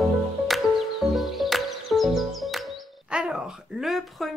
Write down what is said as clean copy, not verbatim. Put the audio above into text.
Alors, le premier